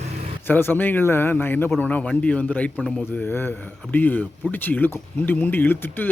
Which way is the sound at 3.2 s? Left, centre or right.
Left.